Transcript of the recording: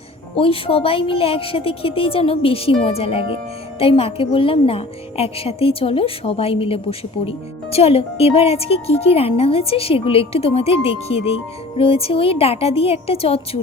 ওই সবাই মিলে একসাথে খেতেই যেন বেশি মজা লাগে। তাই মাকে বললাম, না একসাথেই চলো সবাই মিলে বসে পড়ি। চলো এবার আজকে কি কি রান্না হয়েছে সেগুলো একটু তোমাদের দেখিয়ে দেই। রয়েছে ওই ডাটা দিয়ে একটা চচ্চড়ি।